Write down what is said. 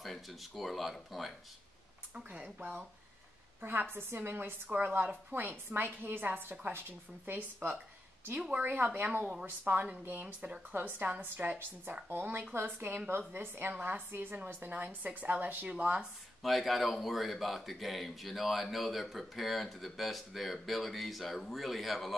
Offense and score a lot of points. Okay, well, perhaps assuming we score a lot of points, Mike Hayes asked a question from Facebook. Do you worry how Bama will respond in games that are close down the stretch, since our only close game both this and last season was the 9-6 LSU loss? Mike, I don't worry about the games. You know, I know they're preparing to the best of their abilities. I really have a lot